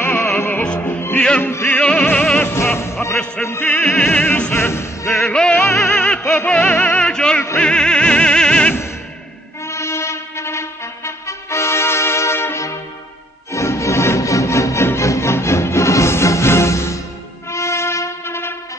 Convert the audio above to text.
Y empieza a presentirse de la epopeya al fin.